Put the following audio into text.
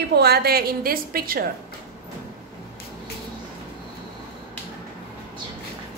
People are there in this picture?